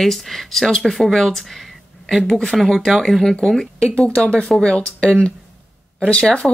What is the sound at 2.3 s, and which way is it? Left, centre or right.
Speech, centre.